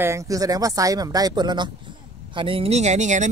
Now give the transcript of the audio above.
ง คือแสดงว่าไซส์มันได้เปิ้นแล้วเนาะ อันนี้นี่ไง นี่ไง